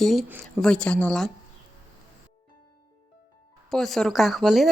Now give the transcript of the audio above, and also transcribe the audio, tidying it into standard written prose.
Сіль витягнула. По 40 хвилинах.